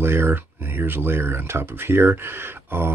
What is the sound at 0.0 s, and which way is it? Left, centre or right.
Speech, right.